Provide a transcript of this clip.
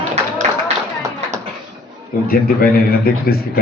તો જયંતિભાઈને વિનંતી કરીશ કે.